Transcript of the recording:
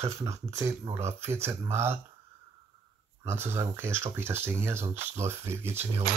Treffen nach dem 10. oder 14. Mal. Und dann zu sagen, okay, jetzt stoppe ich das Ding hier, sonst geht's in die Hose.